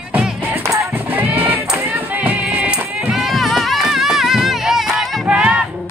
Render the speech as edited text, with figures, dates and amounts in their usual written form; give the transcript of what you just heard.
It's like a dream to me. It's like a prayer.